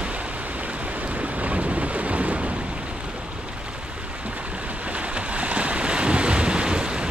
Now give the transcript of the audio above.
(no speech)